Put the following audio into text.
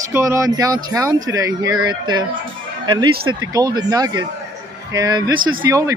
What's going on downtown today here at least at the Golden Nugget. And this is the only